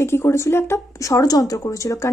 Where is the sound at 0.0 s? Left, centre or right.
Left.